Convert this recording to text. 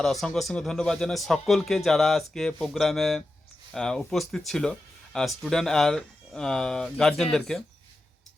আর অসংখ্য অসংখ্য ধন্যবাদ জানাই সকলকে যারা আজকে প্রোগ্রামে উপস্থিত ছিল, স্টুডেন্ট আর গার্জেনদেরকে।